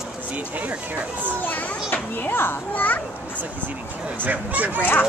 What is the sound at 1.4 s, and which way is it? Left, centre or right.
A child's voice, left.